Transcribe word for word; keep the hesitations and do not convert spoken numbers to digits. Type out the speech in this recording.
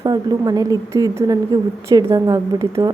ನಿಜವಾಗ್ಲೂ ಮನೇಲಿ ಇದ್ದು ಇದ್ದು ನನಗೆ ಹುಚ್ಚು ಹಿಡ್ದಂಗೆ ಆಗ್ಬಿಟ್ಟಿತ್ತು.